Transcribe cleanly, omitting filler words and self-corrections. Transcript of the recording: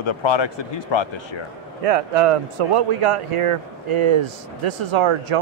The products that he's brought this year. Yeah, so what we got here is, this is our